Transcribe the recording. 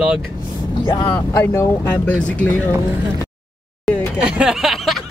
Vlog. Yeah, I know. I'm basically.